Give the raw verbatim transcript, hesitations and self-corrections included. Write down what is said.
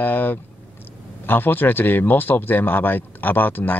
Uh, unfortunately, most of them are about, about.